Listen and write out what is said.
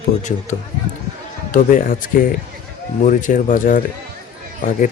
পর্যন্ত। তবে আজকে মরিচের বাজার আগের।